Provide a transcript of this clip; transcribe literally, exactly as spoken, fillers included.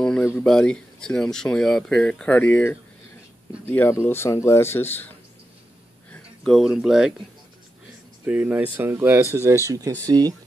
On everybody? Today I'm showing y'all a pair of Cartier Diablo sunglasses, gold and black. Very nice sunglasses, as you can see.